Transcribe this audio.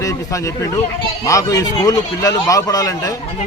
చేపిస్తా అని చెప్పిండు. మాకు ఈ స్కూల్ పిల్లలు బాగుపడాలంటే.